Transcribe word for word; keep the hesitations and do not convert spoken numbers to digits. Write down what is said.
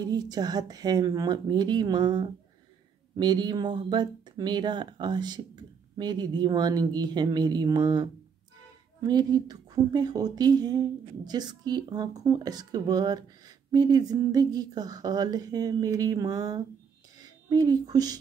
मेरी चाहत है मेरी माँ, मेरी मोहब्बत, मेरा आशिक, मेरी दीवानगी है मेरी माँ। मेरी दुखों में होती है जिसकी आँखों अश्कबार, मेरी ज़िंदगी का हाल है मेरी माँ। मेरी खुशी।